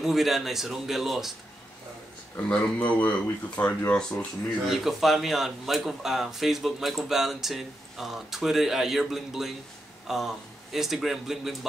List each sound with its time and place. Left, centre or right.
0.0 s speech: centre
2.5 s speech: centre
4.6 s speech: centre